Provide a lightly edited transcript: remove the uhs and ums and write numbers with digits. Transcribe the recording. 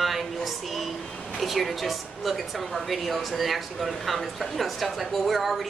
You'll see, if you're to just look at some of our videos and then actually go to the comments, you know, stuff like, well, we're already